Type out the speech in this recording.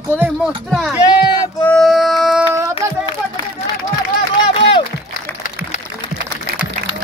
Podés mostrar. ¡Tiempo! ¡Aplauso bien fuerte, gente! ¡Vamos, vamos, vamos, vamos!